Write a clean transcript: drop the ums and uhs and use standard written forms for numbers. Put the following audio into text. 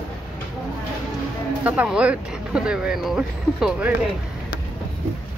Tata, muévete, no te veo, no veo.